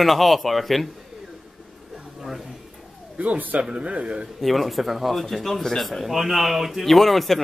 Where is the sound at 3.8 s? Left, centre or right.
Right.